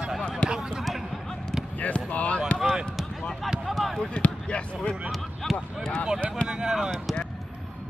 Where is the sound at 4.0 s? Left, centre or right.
Left.